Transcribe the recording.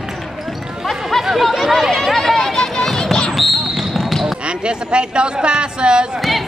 Anticipate those passes.